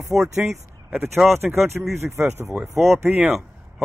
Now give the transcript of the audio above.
14th at the Charleston Country Music Festival at 4 p.m.